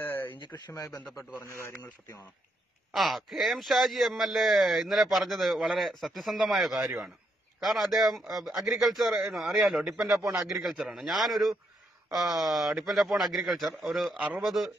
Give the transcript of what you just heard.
ഇഞ്ചി കൃഷിയുമായി ബന്ധപ്പെട്ട് പറഞ്ഞ കാര്യങ്ങൾ സത്യമാണോ? KM Shaji MLA ഇന്നലെ പറഞ്ഞത് വളരെ സത്യസന്ധമായ കാര്യമാണ്. കാരണം അദ്ദേഹം അഗ്രികൾച്ചർ അറിയാലോ, depend upon agriculture ആണ്. ഞാനൊരു depend upon agriculture ഒരു 60